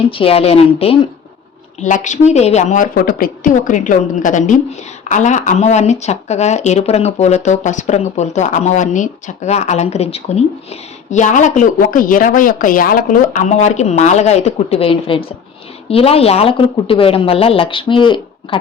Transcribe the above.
చేయాలి అని అంటే లక్ష్మీదేవి అమ్మవారి ఫోటో ప్రతి ఒక్కరింట్లో ఉంటుంది కదండి. అలా అమ్మవారిని చక్కగా ఎరుపు రంగు పూలతో, పసుపు రంగు పూలతో అమ్మవారిని చక్కగా అలంకరించుకొని యాలకులు ఒక 21 యాలకులు అమ్మవారికి మాలగా అయితే కుట్టివేయండి ఫ్రెండ్స్. ఇలా యాలకులు కుట్టివేయడం వల్ల లక్ష్మీ